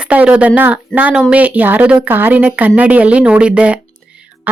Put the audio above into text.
ಇರೋದನ್ನ ನಾನೊಮ್ಮೆ ಯಾರದೋ ಕಾರಿನ ಕನ್ನಡಿಯಲ್ಲಿ ನೋಡಿದ್ದೆ.